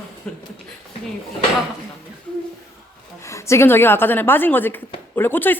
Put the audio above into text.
지금 저기가 아까 전에 빠진 거지. 원래 꽂혀 있.